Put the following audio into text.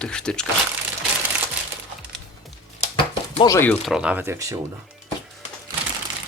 Tych wtyczkach. Może jutro nawet, jak się uda.